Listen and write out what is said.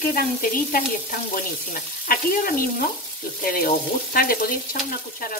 Quedan enteritas y están buenísimas. Aquí ahora mismo, si ustedes os gusta, le podéis echar una cuchara.